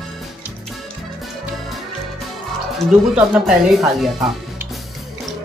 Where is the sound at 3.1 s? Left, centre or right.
Centre.